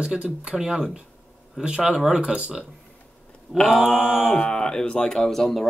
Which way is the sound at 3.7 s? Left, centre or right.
Centre.